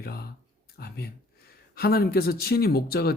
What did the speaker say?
아멘. 하나님께서 친히 목자가